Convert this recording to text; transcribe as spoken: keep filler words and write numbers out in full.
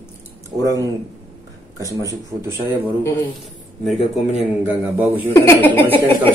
Orang kasih masuk foto saya baru mm. mereka komen yang nggak nggak bagus juga kan, otomatis kan kalau.